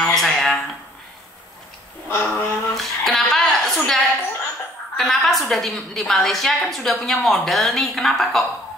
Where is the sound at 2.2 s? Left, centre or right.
Left.